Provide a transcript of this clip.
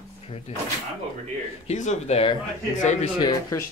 Pretty. I'm over here. He's over there. Xavier's here. Christian.